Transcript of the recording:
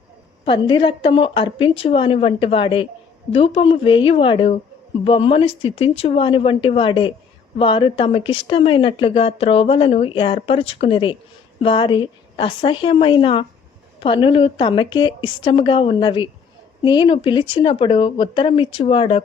పంది రక్తము అర్పించువాని వంటివాడే. ధూపము వేయువాడు బొమ్మను స్తుతించువాని వంటి వాడే. వారు తమకిష్టమైనట్లుగా త్రోవలను ఏర్పరచుకునిరి. వారి అసహ్యమైన పనులు తమకే ఇష్టముగా ఉన్నవి. నేను పిలిచినప్పుడు ఉత్తరమిచ్చువాడు.